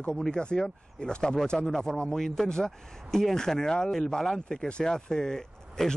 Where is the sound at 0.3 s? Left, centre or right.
Centre.